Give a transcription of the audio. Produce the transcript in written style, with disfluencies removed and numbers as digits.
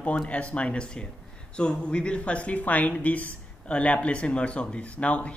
Upon s minus here. So we will firstly find this Laplace inverse of this. Now.